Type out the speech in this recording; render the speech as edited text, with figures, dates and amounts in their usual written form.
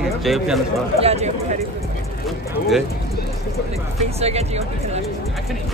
J.O.P. on the spot. Yeah, J.O.P. Good. Like, I get J.O.P. I couldn't.